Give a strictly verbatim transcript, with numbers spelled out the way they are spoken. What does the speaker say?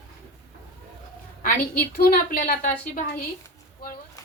आणि इथून आपल्याला आता अशी बाही वळवत.